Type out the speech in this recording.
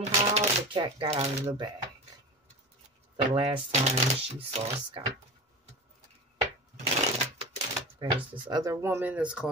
How the cat got out of the bag the last time she saw Scott. There's this other woman that's called